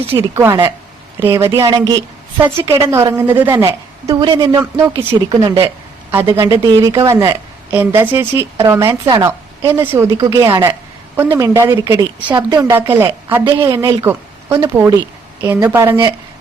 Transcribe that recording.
ചിരിക്കുവാണ്. രേവതിയാണെങ്കിൽ സച്ചി കിടന്നുറങ്ങുന്നത് തന്നെ ദൂരെ നിന്നും നോക്കി ചിരിക്കുന്നുണ്ട്. അത് കണ്ട് ദേവിക വന്ന് എന്താ ചേച്ചി റൊമാൻസ് ആണോ എന്ന് ചോദിക്കുകയാണ്. ഒന്ന് മിണ്ടാതിരിക്കടി, ശബ്ദം ഉണ്ടാക്കല്ലേ, അദ്ദേഹം എഴുന്നേൽക്കും, ഒന്ന് പോടി എന്ന് പറഞ്ഞ്.